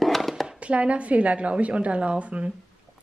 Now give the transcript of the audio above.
Kleiner Fehler, glaube ich, unterlaufen.